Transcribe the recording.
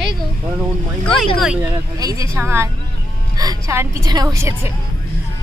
কই কই, এই যে শাহান, শাহান পিছনে বসেছে।